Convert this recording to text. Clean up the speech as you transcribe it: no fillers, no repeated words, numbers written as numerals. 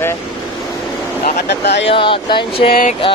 Lakad na tayo. Time check.